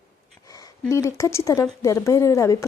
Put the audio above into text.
నీ నిక్కచ్చితనం, నిర్భయమైన.